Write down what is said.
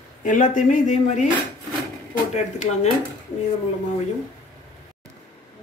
எல்லாத்தையுமே இதே மாதிரி போட்டு எடுத்துக்கலாங்க, மீதமுள்ள மாவையும்.